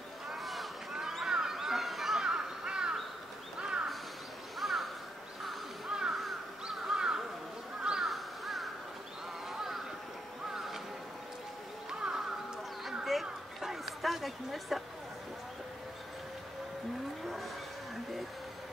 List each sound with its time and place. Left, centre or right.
0.3 s a sound: centre
1.2 s goose: centre
2.2 s crow: centre
4.6 s crow: centre
5.9 s crow: centre
8.0 s crow: centre
9.5 s a sound: centre
11.9 s music: centre
13.0 s a sound: centre